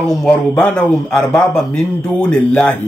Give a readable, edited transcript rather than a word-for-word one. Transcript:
Wa ruhbanahum arbaba min dunillahi.